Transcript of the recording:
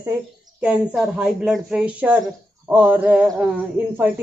Cancer, high blood pressure और infertility.